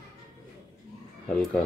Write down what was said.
हल्का।